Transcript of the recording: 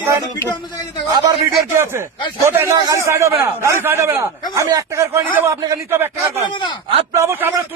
আবার ভিডিওর কি আছে? কোথায়? না, গাড়ি সাইড হবে না, গাড়ি সাইড হবে না। আমি 1 টাকার কয়েন দেবো, আপনাকে নিতে হবে 1 টাকার কয়েন। আপনি অবশ্যই আমরা।